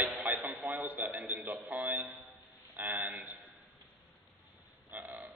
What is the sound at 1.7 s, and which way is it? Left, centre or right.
A man's voice, right.